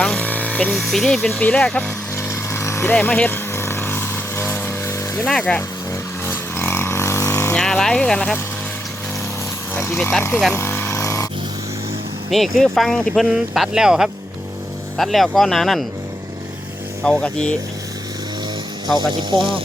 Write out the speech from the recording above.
เป็นปีนี้เป็นปีแรกครับ ที่ได้มาเฮ็ด อยู่หน้ากะ หญ้าหลายคือกันนะครับ กะสิไปตัดคือกัน นี่คือฟังที่เพิ่นตัดแล้วครับ ตัดแล้วก้อนหนานั่น เขากะสิปง